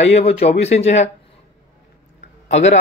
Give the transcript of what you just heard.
है वो 24 इंच है। अगर।